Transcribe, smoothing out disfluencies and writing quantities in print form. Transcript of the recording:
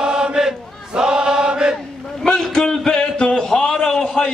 صامد صامد. من كل بيت وحارة وحي.